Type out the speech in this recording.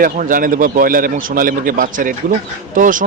এখন জানিয়ে দেবো ব্রয়লার এবং সোনালী মুরগির বাচ্চা রেটগুলো। তো।